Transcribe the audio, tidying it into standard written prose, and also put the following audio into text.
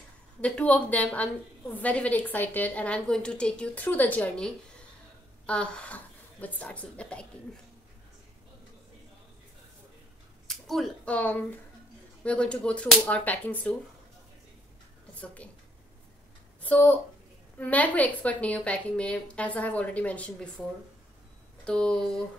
The two of them, I'm very very excited and I'm going to take you through the journey. But starts with the packing. Cool. We're going to go through our packings too. It's okay. So मैं कोई expert नहीं हूँ packing में, as I have already mentioned before. तो।